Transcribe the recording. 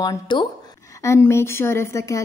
Want to, and make sure if the